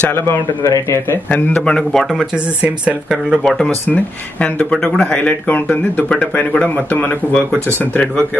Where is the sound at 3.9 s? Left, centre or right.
Left.